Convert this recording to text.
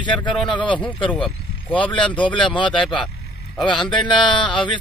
વિચાર કરવાનો કે હવે શું કરવું એમ. ખોબલે ને ધોબલે મત આપ્યા. હવે અંદરના આ.